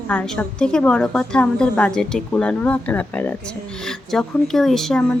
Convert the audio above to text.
আর সবথেকে বড় কথা, আমাদের বাজেটে কুলানোরও একটা ব্যাপার আছে। যখন কেউ এসে আমাদের।